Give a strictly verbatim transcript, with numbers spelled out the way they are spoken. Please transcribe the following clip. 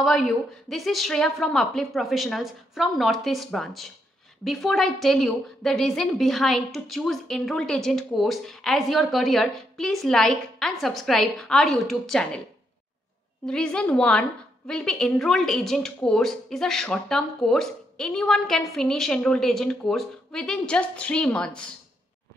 How are you? This is Shreya from Uplift Professionals from Northeast Branch. Before I tell you the reason behind to choose Enrolled Agent course as your career, please like and subscribe our YouTube channel. Reason one will be Enrolled Agent course is a short-term course. Anyone can finish Enrolled Agent course within just three months.